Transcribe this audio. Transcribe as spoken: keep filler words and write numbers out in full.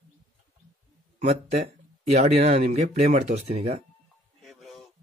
ಮತ್ತೆ ಈ ಆಡಿಯೋನ ನಿಮಗೆ ಪ್ಲೇ ಮಾಡಿ ತೋರಿಸ್ತೀನಿ ಈಗ.